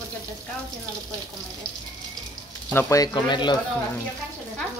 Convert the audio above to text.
Porque el pescado sí no lo puede comer él. No puede comerlo. ¿Ah?